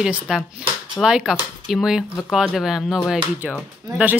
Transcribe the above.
400 лайков, и мы выкладываем новое видео. Даже